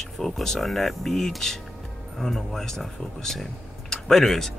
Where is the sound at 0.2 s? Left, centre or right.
Centre.